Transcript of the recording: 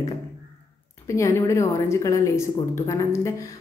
അപ്പം ഞാനിവിടെ ഒരു orange colour lace കൊടുത്തു, കാരണം അതിന്റെ